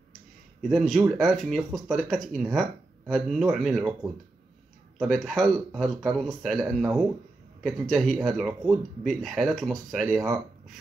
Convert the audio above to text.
إذا نجيو الآن فيما يخص طريقة إنهاء هذا النوع من العقود. بطبيعة الحال هذا القانون نص على أنه كتنتهي هذه العقود بالحالات المنصوص عليها.